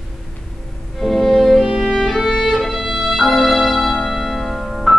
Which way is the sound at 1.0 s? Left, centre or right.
Centre.